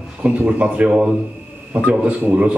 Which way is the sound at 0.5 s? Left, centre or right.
Right.